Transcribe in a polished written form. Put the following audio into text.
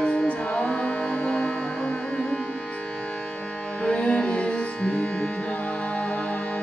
When it's sleepy time.